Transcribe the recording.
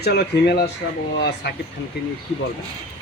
পরিচালক হিমেল আশরাফ ও সাকিব খানকে নিয়ে কি বলবেন?